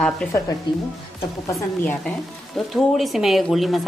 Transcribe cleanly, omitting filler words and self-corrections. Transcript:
Prefer करती हूँ, सबको पसंद भी आता है। तो थोड़े से मैं ये गोल्डी मसाला।